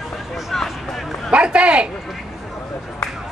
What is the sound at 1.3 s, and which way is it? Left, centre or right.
Speech, right.